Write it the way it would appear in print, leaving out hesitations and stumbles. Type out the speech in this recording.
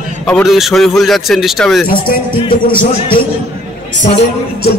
অপরদিকে শরীফুল যাচ্ছেন ডিস্টার্বে। First time তিনটে করে শট, সাডেন।